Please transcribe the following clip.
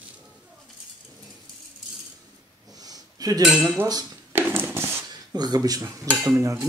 Все делаю на глаз. Ну, как обычно, за что меня.